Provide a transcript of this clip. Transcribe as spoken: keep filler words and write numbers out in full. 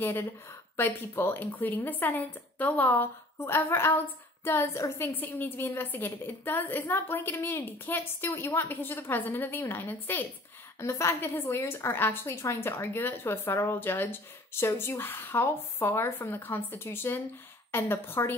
By people, including the Senate, the law, whoever else does or thinks that you need to be investigated. It does, it's not blanket immunity. You can't just do what you want because you're the president of the United States. And the fact that his lawyers are actually trying to argue that to a federal judge shows you how far from the Constitution and the party.